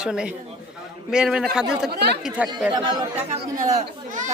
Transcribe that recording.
শুনে মেয়ের মেয়ে খাদিল থাকবে না কি থাকবে?